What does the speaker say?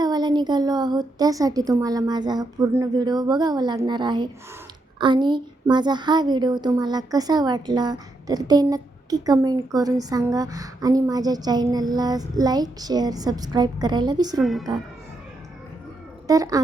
गावाला निघालो आहोत, त्यासाठी तुम्हाला माझा हा पूर्ण व्हिडिओ बघावा लागणार आहे. आणि माझा हा व्हिडिओ तुम्हाला कसा वाटला तर ते नक्की कमेंट करून सांगा आणि माझ्या चॅनलला like, share, subscribe करायला विसरू नका. तर.